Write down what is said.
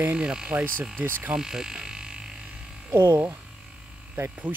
In a place of discomfort, or they push.